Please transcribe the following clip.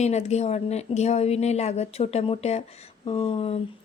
मेहनत घ्यावी नाही लागत. छोट्या मोठ्या.